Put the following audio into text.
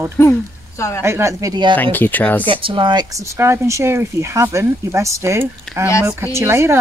Sorry. I hope you like the video. Thank you, Chaz. Don't forget to like, subscribe and share. If you haven't, you best do. And we'll catch you later.